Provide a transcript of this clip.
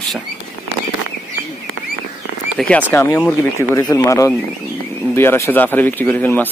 দেখি আজকে আমিও মুরগি বিক্রি করে ফেলবো, আরো 200-250 জাফারি বিক্রি করে ফেলবো।